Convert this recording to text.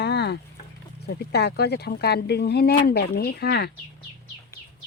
ส่วนพี่ตาก็จะทำการดึงให้แน่นแบบนี้ค่ะ